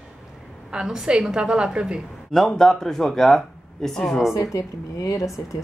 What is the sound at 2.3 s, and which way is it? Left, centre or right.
Speech, centre.